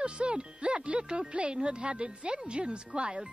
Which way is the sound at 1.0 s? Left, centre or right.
Right.